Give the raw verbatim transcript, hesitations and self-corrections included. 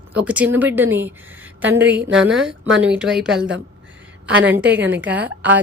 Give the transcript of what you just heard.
ఒక చిన్న బిడ్డని తండ్రి, నాన్న మనం ఇటువైపు వెళ్దాం అని అంటే గనక ఆ.